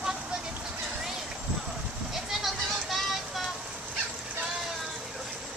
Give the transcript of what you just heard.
Pocketbook, it's in the room. It's in a little bag by.